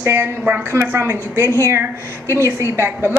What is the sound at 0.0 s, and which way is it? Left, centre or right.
A woman's voice, right.